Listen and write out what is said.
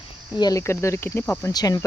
ఇవాళ ఇక్కడ దొరికింది. పాపం చనిపోయి.